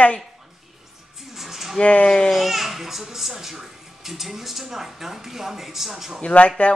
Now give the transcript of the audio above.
Yay. Hits of the century continues tonight, 9 p.m., 8 Central. You like that?